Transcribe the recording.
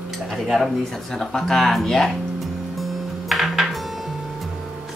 Kita kasih garam nih 1 sendok makan ya.